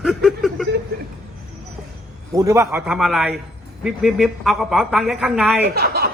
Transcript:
กูนึกว่าเขาทำอะไรมิบมิบมิบเอากระเป๋าตังค์ยัดข้างใน